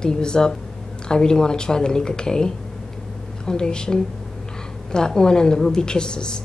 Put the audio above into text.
To use up. I really want to try the Nicka K foundation. That one and the Ruby Kisses.